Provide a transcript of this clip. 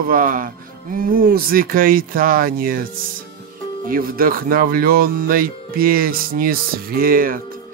Музыка и танец, и вдохновленной песни свет.